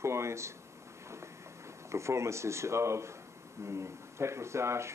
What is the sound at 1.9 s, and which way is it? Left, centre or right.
Speech, right.